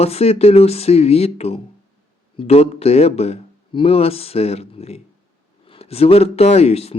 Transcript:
Спасителю світу, до Тебе, милосердний, звертаюсь.